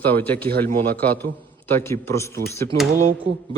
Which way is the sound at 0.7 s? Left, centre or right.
Right.